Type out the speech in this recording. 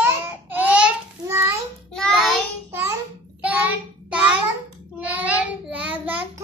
8, 9, 9, 10, 10, 10, 11, 11.